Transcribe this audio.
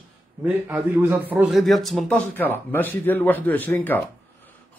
Mais هذه لويزات الفروج غير ديال 18 carats، ماشي ديال 21 carats.